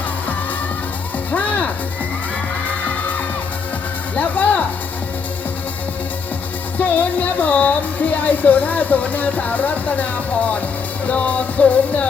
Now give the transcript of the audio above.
5 แล้วก็0ครับผม TI 050นางสาวรัตนาพรนอสูงเนิ